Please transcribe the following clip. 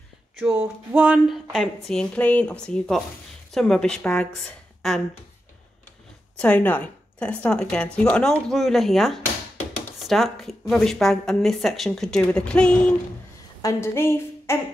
Drawer one, empty and clean. Obviously you've got some rubbish bags, and so no, let's start again. So you've got an old ruler here, stuck, rubbish bag, and this section could do with a clean. Underneath, empty.